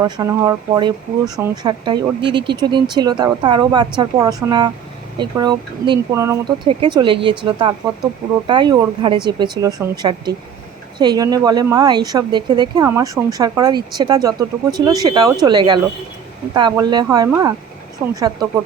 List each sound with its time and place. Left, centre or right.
0.0 s a woman's voice: centre